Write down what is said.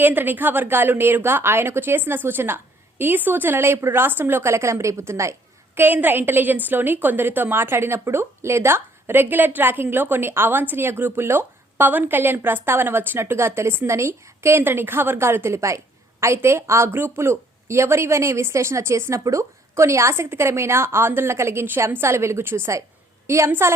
కేంద్ర నిఘా వర్గాలు నేరుగా ఆయనకు చేసిన సూచన. ఈ సూచనలే ఇప్పుడు రాష్ట్రంలో కలకలం రేపుతున్నాయి. కేంద్ర ఇంటెలిజెన్స్లోని కొందరితో మాట్లాడినప్పుడు లేదా రెగ్యులర్ ట్రాకింగ్లో కొన్ని అవాంఛనీయ గ్రూపుల్లో పవన్ కళ్యాణ్ ప్రస్తావన వచ్చినట్టుగా తెలిసిందని కేంద్ర నిఘా వర్గాలు తెలిపాయి. అయితే ఆ గ్రూపులు ఎవరివనే విశ్లేషణ చేసినప్పుడు కొన్ని ఆసక్తికరమైన, ఆందోళన కలిగించే అంశాలు వెలుగు చూశాయి. ఈ అంశాల